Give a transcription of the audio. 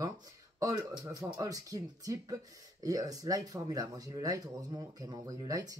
All for all skin type et light formula. Moi j'ai le light, heureusement qu'elle m'a envoyé le light.